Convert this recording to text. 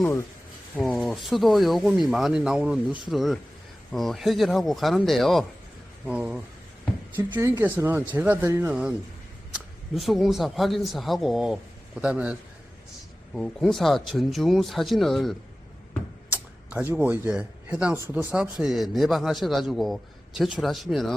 오늘 수도 요금이 많이 나오는 누수를 해결하고 가는데요. 집주인께서는 제가 드리는 누수공사 확인서하고 그 다음에 공사 전중 사진을 가지고 이제 해당 수도사업소에 내방하셔 가지고 제출하시면은.